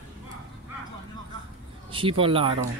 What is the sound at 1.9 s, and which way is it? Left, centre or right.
Speech, centre.